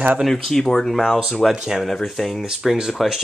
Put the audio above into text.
I have a new keyboard and mouse and webcam and everything. This brings the question